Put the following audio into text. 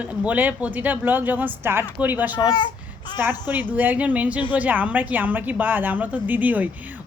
বলে প্রতিটা ব্লগ যখন স্টার্ট করি বা শর্টস স্টার্ট করি, দু একজন মেনশন করেছে আমরা কি বাদ, আমরা তো দিদি হই।